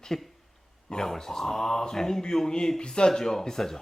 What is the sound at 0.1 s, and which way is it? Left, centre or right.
A man's voice, centre.